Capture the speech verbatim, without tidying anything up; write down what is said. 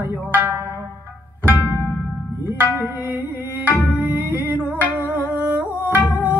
よ。いの。